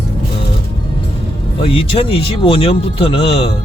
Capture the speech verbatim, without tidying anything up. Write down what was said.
어, 이천이십오 년부터는.